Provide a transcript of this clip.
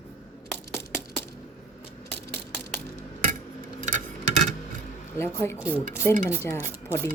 แล้วค่อยขูดเส้นมันจะพอดี